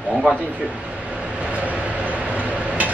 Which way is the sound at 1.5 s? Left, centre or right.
Right.